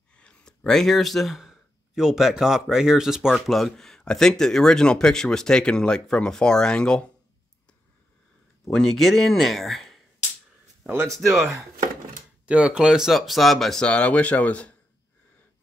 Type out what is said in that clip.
Right here's the fuel petcock. Right here's the spark plug. I think the original picture was taken like from a far angle. When you get in there, now let's do a close-up side by side. I wish I was